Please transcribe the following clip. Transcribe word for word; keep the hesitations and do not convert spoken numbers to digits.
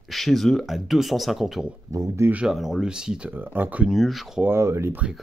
Chez eux à deux cent cinquante euros. Donc déjà, alors le site euh, inconnu, je crois, les